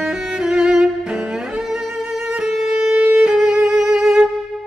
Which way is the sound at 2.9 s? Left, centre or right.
Right.